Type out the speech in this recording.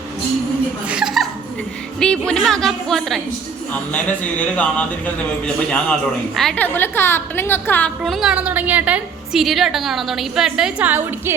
ദീപുവിന്റെ മക അപ്പു അത്രേ. അമ്മേന്റെ സീരിയൽ കാണാതിരിക്കാൻ ശ്രമിച്ചപ്പോ ഞാൻ കണ്ടു തുടങ്ങി. ഏട്ടാ അതുപോലെ കാർട്ടൂണും കാണാൻ തുടങ്ങി ഏട്ടൻ, സീരിയലും ഏട്ടൻ കാണാൻ തുടങ്ങി. ഇപ്പൊ ഏട്ടൻ ചായ കുടിക്കുക.